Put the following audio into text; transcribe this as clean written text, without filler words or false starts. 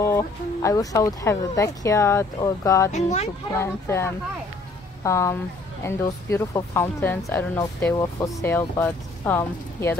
I wish I would have a backyard or garden to plant them. And those beautiful fountains, I don't know if they were for sale, but yeah.